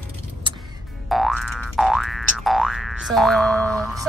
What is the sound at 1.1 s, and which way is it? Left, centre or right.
Boing, centre.